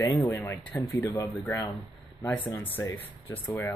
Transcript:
Dangling like 10 feet above the ground. Nice and unsafe, just the way I